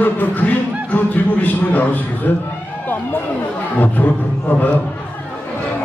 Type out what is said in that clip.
그 그림 그 들고 계신 분이 나오시겠어요? 안 먹은 뭐 저걸 볼까 봐요.